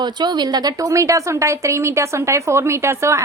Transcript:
వీళ్ళ దగ్గర 2 మీటర్స్ ఉంటాయి, 3 మీటర్స్ ఉంటాయి, 4 మీటర్స్.